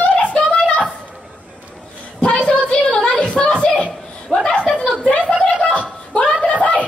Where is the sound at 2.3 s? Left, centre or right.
Left.